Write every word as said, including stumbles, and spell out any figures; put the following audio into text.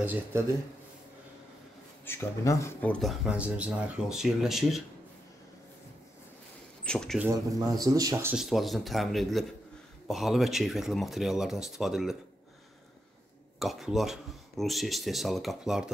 Vəziyyətdədir. Duş kabina. Burada mənzilimizin ayaq yolusu yerləşir. Çox gözəl bir mənzildir. Şəxsi istifadə üçün təmir edilib. Bahalı və keyfiyyətli materiallardan istifadə edilib. Qapılar Rusiya istehsalı qapılardır.